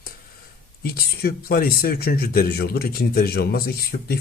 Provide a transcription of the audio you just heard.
X küp var ise 3. derece olur. 2. derece olmaz. X küplü.